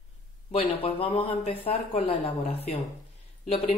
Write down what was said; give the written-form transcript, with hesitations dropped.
Bueno, pues vamos a empezar con la elaboración. Lo primero